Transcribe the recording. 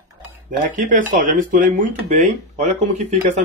Daí aqui, pessoal, já misturei muito bem. Olha como que fica essa